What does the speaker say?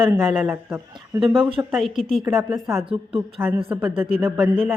तरंगायला लागतं. आणि तुम्ही बघू शकता किती इकडे आपलं साजूक तूप छान असं पद्धतीनं बनलेलं.